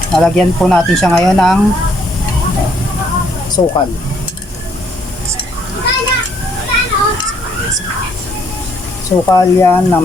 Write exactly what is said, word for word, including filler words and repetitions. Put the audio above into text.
Lalagyan po natin siya ngayon ng sukal. Sukal yan na.